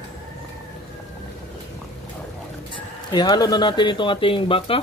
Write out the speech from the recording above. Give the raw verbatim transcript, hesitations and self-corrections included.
Ihalo na natin itong ating baka.